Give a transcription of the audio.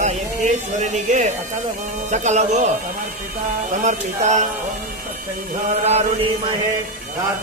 ಯಜ್ಞೇಶ್ವರನಿಗೆ ಸಕಲವು ಸಮರ್ಪಿತ. ಸಮರ್ಪಿತ. ಓಂ ಸತ್ಯಂಗಾರುಣೀಮಹೇ.